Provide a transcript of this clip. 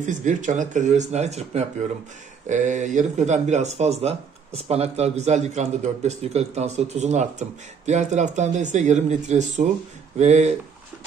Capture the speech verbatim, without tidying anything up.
Nefis bir Çanakkale yöresinden çırpma yapıyorum. Ee, yarım kilodan biraz fazla. Ispanaklar güzel yıkandı. dört beş yıkadıktan sonra tuzunu attım. Diğer taraftan da ise yarım litre su ve